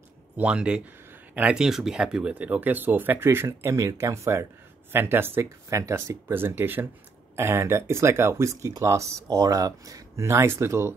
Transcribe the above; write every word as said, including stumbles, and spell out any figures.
one day, and I think you should be happy with it. Okay, so Factory Edition Emir Campfire, fantastic, fantastic presentation, and uh, it's like a whiskey glass or a nice little.